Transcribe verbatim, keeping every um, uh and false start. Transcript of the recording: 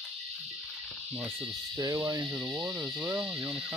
Nice little stairway into the water as well. If you want to come.